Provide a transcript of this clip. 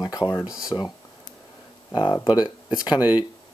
My card. So, but it's kind of